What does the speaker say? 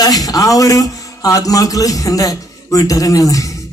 ആ ഒരു ആത്മാക്കള് എന്റെ വീട്ടുകാർ തന്നെയാണ്.